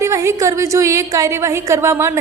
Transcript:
કાર્યવાહી કરવી જોઈએ, કાર્યવાહી કરવામાં.